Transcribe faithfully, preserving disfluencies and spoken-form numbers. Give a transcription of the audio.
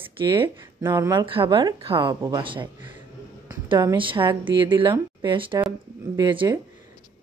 আজকে নর্মাল খাবার খাওয়াবো বাসায়। তো আমি শাক দিয়ে দিলাম, পেঁয়াজটা ভেজে।